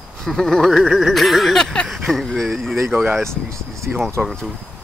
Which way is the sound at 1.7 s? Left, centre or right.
Centre.